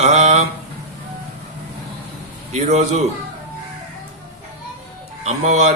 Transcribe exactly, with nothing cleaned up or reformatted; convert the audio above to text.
ఈరోజు అమ్మవారి.